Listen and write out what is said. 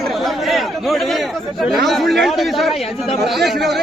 ನೋಡಿ, ನಾವು ಸುಳ್ಳು ಹೇಳ್ತೀವಿ ಸರ್. ಅಧ್ಯಕ್ಷರವರೇ.